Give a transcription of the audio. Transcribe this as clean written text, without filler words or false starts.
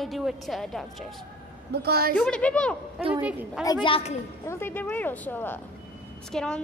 Do it downstairs. Because too many people. Too many people. Exactly. I don't think they're weirdos. So let's get on.